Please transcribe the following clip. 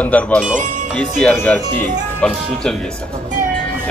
సందర్భాల్లో కేసీఆర్ గారికి పలు సూచనలు చేశారు.